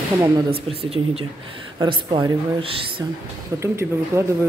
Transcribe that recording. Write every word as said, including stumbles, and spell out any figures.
Хамам надо спросить, где распариваешься. Потом тебе выкладывают.